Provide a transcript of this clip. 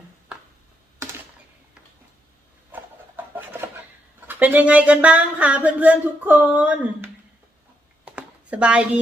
เป็นยังไงกันบ้างคะเพื่อนๆทุกคน สบายดี